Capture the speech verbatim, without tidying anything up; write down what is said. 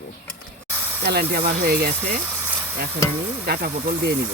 তেলানটি আমার হয়ে গেছে, এখন আমি ডাটা পটল দিয়ে নিব।